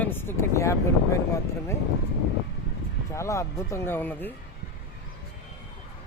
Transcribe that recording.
Ticket 50 రూపాయలు మాత్రమే. చాలా అద్భుతంగా ఉన్నది.